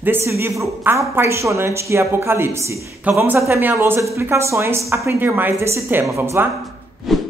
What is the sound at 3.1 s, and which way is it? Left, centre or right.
Speech, right.